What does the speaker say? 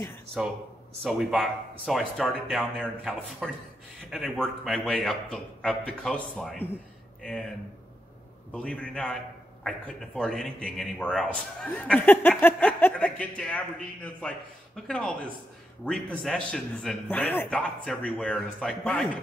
So I started down there in California, and I worked my way up the coastline. And believe it or not, I couldn't afford anything anywhere else. And I get to Aberdeen, and it's like, look at all this repossessions and red dots everywhere. And it's like, wow, I can